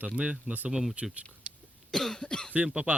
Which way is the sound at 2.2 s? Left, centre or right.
Centre.